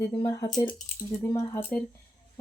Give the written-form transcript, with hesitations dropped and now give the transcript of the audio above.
দিদিমার হাতের।